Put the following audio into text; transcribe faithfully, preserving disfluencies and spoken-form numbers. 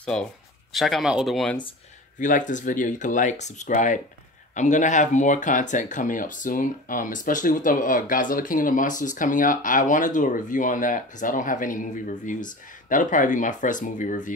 So check out my older ones. If you like this video, you can like, subscribe. I'm gonna have more content coming up soon, um, especially with the uh, Godzilla King of the Monsters coming out. I wanna do a review on that because I don't have any movie reviews. That'll probably be my first movie review.